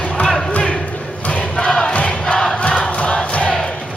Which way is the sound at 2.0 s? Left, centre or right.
Left.